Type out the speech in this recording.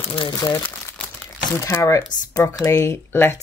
Really good. Some carrots, broccoli, lettuce.